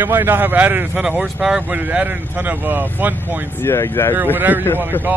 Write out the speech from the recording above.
It might not have added a ton of horsepower, but it added a ton of fun points. Yeah, exactly. Or whatever you want to call.